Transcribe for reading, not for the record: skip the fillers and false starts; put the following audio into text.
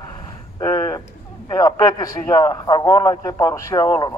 απαίτηση για αγώνα και παρουσία όλων.